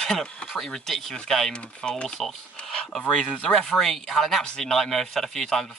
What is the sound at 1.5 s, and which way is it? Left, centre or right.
Speech, centre.